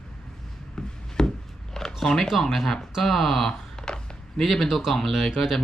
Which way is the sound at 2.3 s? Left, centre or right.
Centre.